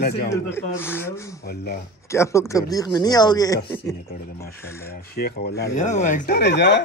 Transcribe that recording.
والله۔ کیا آپ لوگ تبلیغ میں نہیں آؤ گے؟ ماشاءالله یار، شیخ والله۔ یار، وہ ایکٹر ہے۔